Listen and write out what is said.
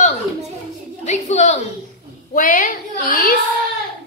Vinh Phương. Where is